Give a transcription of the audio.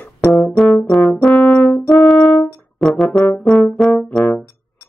(no speech)